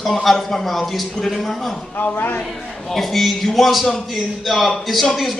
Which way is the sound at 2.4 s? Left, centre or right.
Centre.